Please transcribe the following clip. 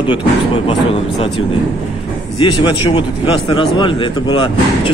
Году это корпус построен административный. Здесь вот еще вот красная развалина, это была.